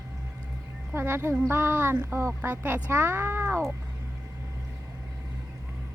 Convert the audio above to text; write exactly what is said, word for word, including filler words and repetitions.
กว่าจะถึงบ้านออกไปแต่เช้า